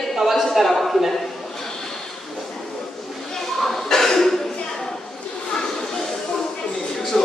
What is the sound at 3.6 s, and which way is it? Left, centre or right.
Cough, centre.